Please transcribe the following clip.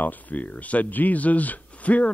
Fear, said Jesus, fear.